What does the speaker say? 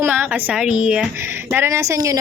Mga kasari, naranasan nyo na